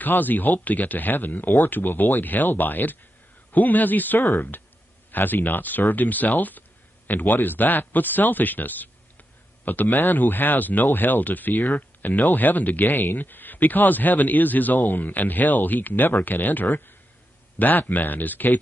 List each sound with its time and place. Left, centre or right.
0.0 s speech: left